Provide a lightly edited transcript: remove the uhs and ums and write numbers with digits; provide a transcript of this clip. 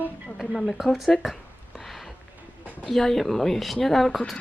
Ok, mamy kocyk. Ja jem moje śniadanko.